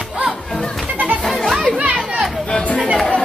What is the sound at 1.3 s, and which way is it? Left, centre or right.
Children playing, centre.